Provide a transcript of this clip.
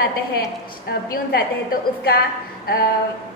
जाते हैं, प्यून जाते हैं तो उसका।